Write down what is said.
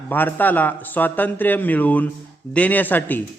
भारताला स्वातंत्र्य मिळवून देण्यासाठी.